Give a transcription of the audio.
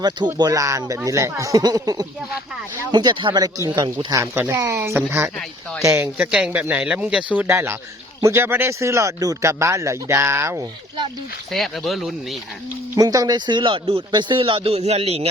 วัตถุโบราณแบบนี้แหละ มึงจะทำอะไรกินก่อน กูถามก่อนนะ แกง สัมภาษณ์ แกง จะแกงแบบไหน แล้วมึงจะซูดได้เหรอ มึงจะไม่ได้ซื้อหลอดดูดกลับบ้านเหรออีดาว หลอดดูด แซ่บระเบ้อรุ่นนี้ฮะ มึงต้องได้ซื้อหลอดดูด ไปซื้อหลอดดูดเฮือนหลิง